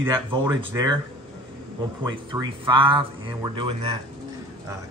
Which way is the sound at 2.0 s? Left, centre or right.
Centre.